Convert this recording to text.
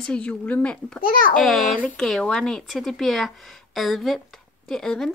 Så julemanden på alle gaverne, indtil det bliver advent. Det er advent.